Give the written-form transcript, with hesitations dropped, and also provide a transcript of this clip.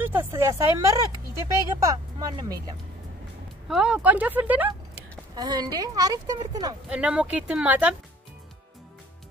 ሳይመረቅ ኢትዮጵያ የገባ ማንም የለም። ኦ፣ ቆንጆ field ነው። እንዴ፣ አሪፍ ትምህርት ነው። እነ ሞኬትን ማጠብ።